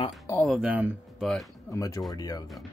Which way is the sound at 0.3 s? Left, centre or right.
Centre.